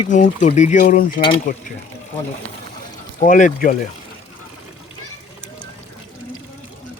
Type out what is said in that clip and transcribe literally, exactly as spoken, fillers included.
মুহূর্ত ডিজে অরুণ স্নান করছে কলের জলে।